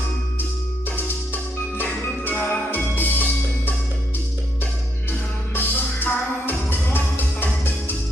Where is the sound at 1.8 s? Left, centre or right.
Left.